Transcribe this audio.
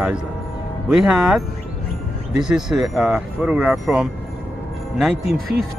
Island. We had, this is a photograph from 1950.